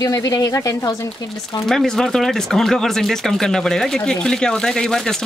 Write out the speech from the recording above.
में भी रहेगा 10,000 के डिस्काउंट। मैम इस बार थोड़ा डिस्काउंट का परसेंटेज कम करना पड़ेगा, क्योंकि एक्चुअली क्या होता है कई बार कस्टमर।